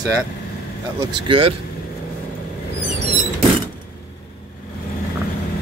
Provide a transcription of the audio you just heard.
That looks good.